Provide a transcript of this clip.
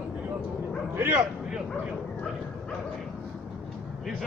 Вперед! Вперед, вперед. Лежать.